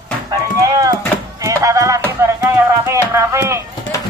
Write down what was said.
Barisnya yuk, ditata lagi barisnya yang rapi, yang rapi.